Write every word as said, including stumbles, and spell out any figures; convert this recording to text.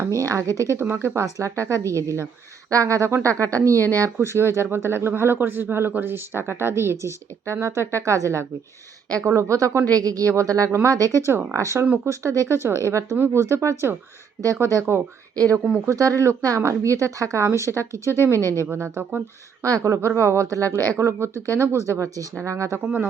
আমি আগে থেকে তোমাকে পাঁচ লাখ টাকা দিয়ে দিলাম। রাঙা তখন টাকাটা নিয়ে নেয় আর খুশি হয়ে যায়, বলতে লাগলো, ভালো করেছিস ভালো করেছিস, টাকাটা দিয়েছিস, একটা না তো একটা কাজে লাগবে। একলব্য তখন রেগে গিয়ে বলতে লাগলো, মা দেখেছো আসল মুখোশটা দেখেছো, এবার তুমি বুঝতে পারছো? দেখো দেখো, এরকম মুখোশধারী লোক না আমার বিয়েতে থাকা আমি সেটা কিছুতে মেনে নেব না। তখন একলব্যর বাবা বলতে লাগলো, একলব্য তুই কেন বুঝতে পারছিস না? রাঙা তখন মনে